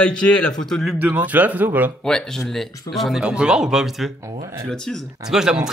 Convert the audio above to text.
Liker la photo de Luc demain. Tu l'as la photo ou pas là? Ouais, je l'ai. J'en ai On peut voir ou pas vite fait? Ouais. Tu la teases? C'est quoi, je la montre.